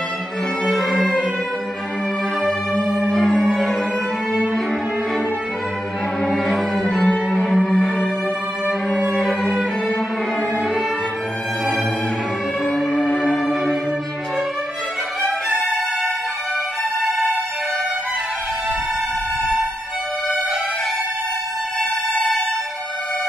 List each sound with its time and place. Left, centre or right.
0.7 s music: centre
3.0 s music: centre
6.2 s cello: centre
7.2 s music: centre
9.0 s music: centre
12.6 s music: centre